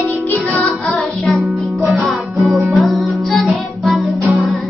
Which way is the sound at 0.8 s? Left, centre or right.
Centre.